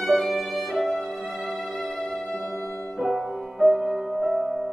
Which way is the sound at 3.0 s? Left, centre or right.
Centre.